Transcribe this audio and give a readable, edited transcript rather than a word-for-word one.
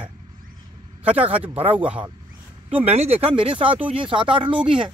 खचाखच भरा हुआ हॉल। तो मैंने देखा मेरे साथ तो ये 7-8 लोग ही हैं।